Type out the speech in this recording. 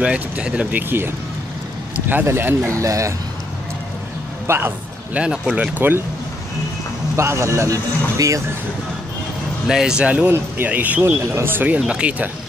الولايات المتحدة الأمريكية. هذا لأن بعض، لا نقول الكل، بعض البيض لا يزالون يعيشون العنصرية المقيتة.